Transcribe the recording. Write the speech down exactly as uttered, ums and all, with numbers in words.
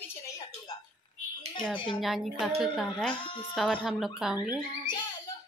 पीछे नहीं हटूंगा। ये अभी nyanyi kake खा रहा है, उसका बाद हम लोग खाएंगे।